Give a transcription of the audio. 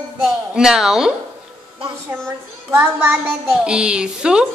Não. Vovó Dedé. Isso.